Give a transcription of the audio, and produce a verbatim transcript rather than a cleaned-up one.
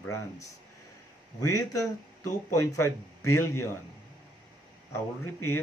Brands. With two point five billion, I will repeat,